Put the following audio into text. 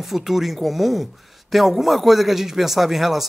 Futuro em comum, tem alguma coisa que a gente pensava em relação